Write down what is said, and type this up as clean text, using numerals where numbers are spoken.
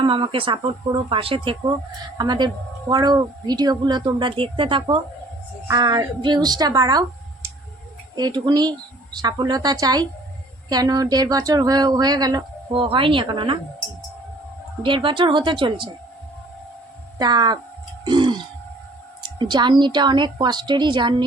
আমাকে সাপোর্ট করো, পাশে থেকো, আমাদের বড় ভিডিওগুলো তোমরা দেখতে থাকো আর ভিউজটা বাড়াও, এইটুকুনি সাফল্যতা চাই। কেন 1.5 বছর হয়ে হয়ে গেল, হয়নি এখনও না, 1.5 বছর হতে চলছে। তা জার্নিটা অনেক কষ্টেরই জার্নি।